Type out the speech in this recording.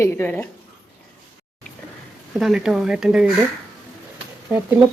ഇതുവരെ. അതാണ് കേട്ടോ ഏട്ടന്റെ വീട്. ഏട്ടത്തിമ്മ.